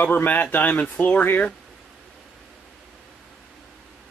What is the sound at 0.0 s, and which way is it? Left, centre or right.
Speech, left.